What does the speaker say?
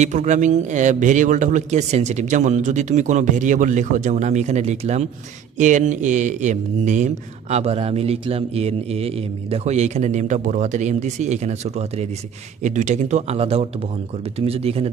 Programming ভেরিয়েবলটা হলো case sensitive. যেমন যদি তুমি কোনো ভেরিয়েবল লেখো, যেমন আমি এখানে লিখলাম NAM name, আবার আমি লিখলাম NAME। দেখো এইখানে নেমটা বড় হাতের এম দিছি, এইখানে ছোটো হাতের এ দিছি, এই দুইটা কিন্তু আলাদা অর্থ বহন করবে। তুমি যদি এখানে